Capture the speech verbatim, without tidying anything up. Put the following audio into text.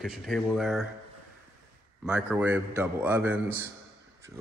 Kitchen table there, microwave, double ovens, which is